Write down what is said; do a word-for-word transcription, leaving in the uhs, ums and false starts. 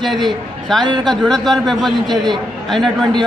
శారీరక దృఢత్వాన్ని పెంపొందించేది అయినటువంటి.